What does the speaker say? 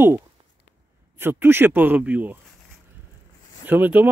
Co tu się porobiło? Co my tu